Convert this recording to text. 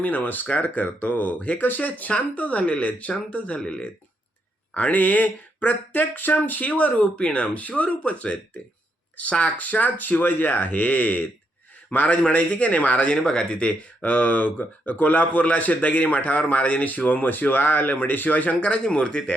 मी नमस्कार करतो. हे कसे आहेत? शांत झालेले आहेत, शांत झालेले आहेत. आणि प्रत्यक्षम शिवरूपिणम, शिवरूपच आहेत ते, साक्षात शिव जे आहेत. महाराज म्हणायचे की नाही, महाराजांनी बघा तिथे कोल्हापूरला सिद्धगिरी मठावर महाराजांनी शिवाल म्हणजे शिवशंकराची मूर्ती तयार.